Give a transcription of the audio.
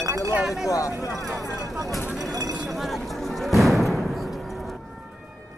Qua.